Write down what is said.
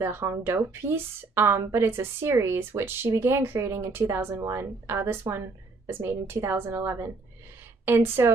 Hongdou piece, but it's a series which she began creating in 2001. This one was made in 2011. And so